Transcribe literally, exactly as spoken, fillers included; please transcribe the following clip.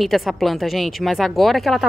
Essa planta, gente, mas agora que ela tá